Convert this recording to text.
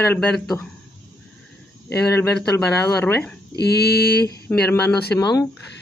Alberto Alvarado Arrué y mi hermano Simón.